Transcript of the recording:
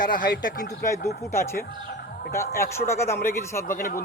চারা হাইটটা কিন্তু প্রায় 2 ফুট আছে। এটা 100 টাকা দাম রেখেছি সাত বাগানে।